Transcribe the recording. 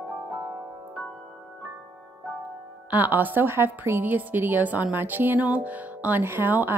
I also have previous videos on my channel on how I